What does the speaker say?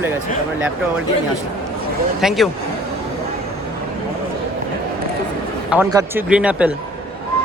গেছে, তারপরে ল্যাপটপ আবার গিয়ে নিয়ে আসলাম। Thank you. এখন খাচ্ছি গ্রিন অ্যাপেল।